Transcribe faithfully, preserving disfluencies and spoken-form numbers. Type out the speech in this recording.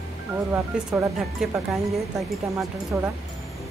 और वापस थोड़ा ढक के पकाएंगे ताकि टमाटर थोड़ा।